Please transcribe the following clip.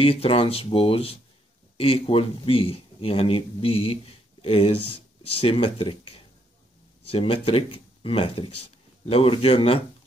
B transpose equal B، يعني B is symmetric matrix. لو رجعنا.